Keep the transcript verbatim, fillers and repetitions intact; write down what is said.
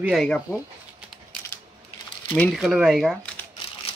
भी आएगा आपको, मिंट कलर आएगा।